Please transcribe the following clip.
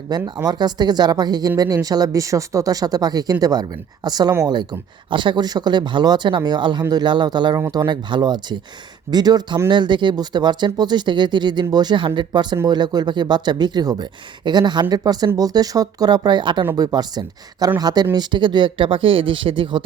রাখবেন, আমার কাছ থেকে যারা পাখি কিনবেন ইনশাল্লাহ বিশ্বস্ততার সাথে পাখি কিনতে পারবেন। আসসালামু আলাইকুম, আশা করি সকলে ভালো আছেন। আমিও আলহামদুলিল্লাহ আল্লাহ তাআলার রহমতে অনেক ভালো আছি। ভিডিওর থাম্বনেল দেখে বুঝতে পারছেন 25 থেকে 30 দিন বয়সে 100% মহিলা কোয়েল পাখির বাচ্চা বিক্রি হবে। এখানে 100% বলতে শতকরা প্রায় 98%, কারণ হাতের মিস্টেকে দু একটা পাখি এদিক সেদিক হতে।